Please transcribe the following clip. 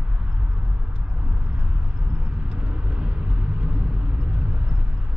(no speech)